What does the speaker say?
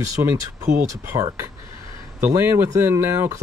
Swimming pool to park. The land within now.